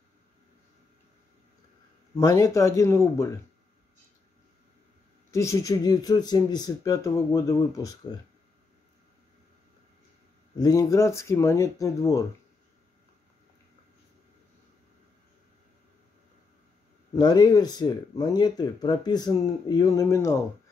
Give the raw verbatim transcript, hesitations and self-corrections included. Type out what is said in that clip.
Монета один рубль тысяча девятьсот семьдесят пятого года выпуска. Ленинградский монетный двор. На реверсе монеты прописан ее номинал.